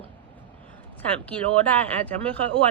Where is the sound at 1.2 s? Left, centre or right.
Centre.